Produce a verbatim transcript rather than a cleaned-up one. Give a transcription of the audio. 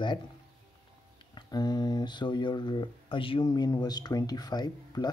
That. Uh, so your assumed mean was twenty-five plus.